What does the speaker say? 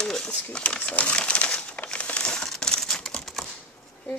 What the scoop looks like. Here's